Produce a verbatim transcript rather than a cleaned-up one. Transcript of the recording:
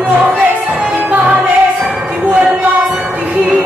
Aflojes y pares y vuelvas y.